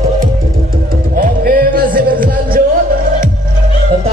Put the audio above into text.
Oke, masih berlanjut.